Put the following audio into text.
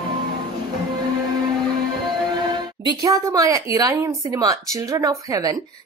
വിഖ്യാതമായ Iranian cinema children of heaven.